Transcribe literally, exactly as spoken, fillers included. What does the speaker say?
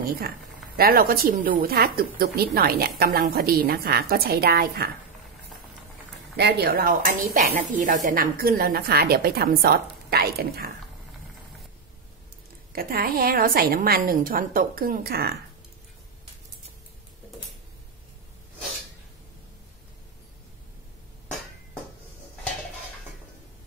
นี้ค่ะแล้วเราก็ชิมดูถ้ากรึบๆนิดหน่อยเนี่ยกำลังพอดีนะคะก็ใช้ได้ค่ะ แล้วเดี๋ยวเราอันนี้แปดนาทีเราจะนำขึ้นแล้วนะคะเดี๋ยวไปทำซอสไก่กันค่ะ กระทะแห้งเราใส่น้ำมันหนึ่งช้อนโต๊ะครึ่งค่ะ